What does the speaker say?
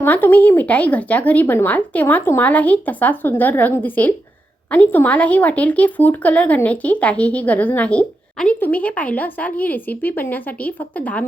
जेव्हा तुम्ही ही मिठाई घरच्या घरी बनवाल तेव्हा तुम्हालाही तसाच सुंदर रंग दिसेल आणि तुम्हालाही वाटेल की फूड कलर घालण्याची काहीही गरज नाही. आणि तुम्ही हे पाहिलं असाल, ही रेसिपी बनण्यासाठी फक्त 10